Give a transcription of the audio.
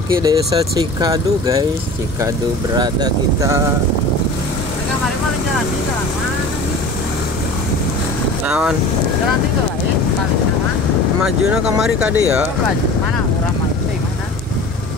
Desa Cikadu guys, Cikadu berada kita. Naon? Majuna kamari kade ya? Mana urang mah mana?